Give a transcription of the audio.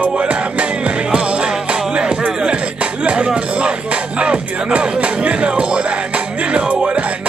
What I mean? Let me get another. You know what I mean. You know what I mean.